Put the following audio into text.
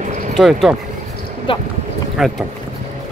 To je to. Da. Eto.